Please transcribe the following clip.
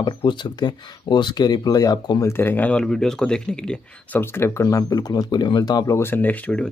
पर पूछ सकते हैं, वो उसके रिप्लाई आपको मिलते रहेंगे। आने वाले वीडियोज़ को देखने के लिए सब्सक्राइब करना बिल्कुल मत भूलिए। मिलता हूँ आप लोगों से नेक्स्ट वीडियो।